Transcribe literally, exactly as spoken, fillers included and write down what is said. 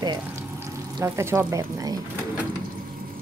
แต่ เราจะชอบแบบไหน